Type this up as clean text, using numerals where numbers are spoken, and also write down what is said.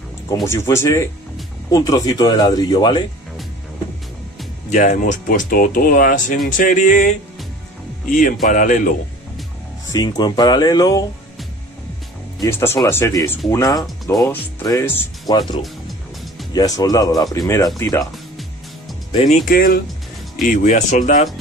Como si fuese un trocito de ladrillo, ¿vale? Ya hemos puesto todas en serie y en paralelo. 5 en paralelo. Y estas son las series. 1, 2, 3, 4. Ya he soldado la primera tira de níquel y voy a soldar.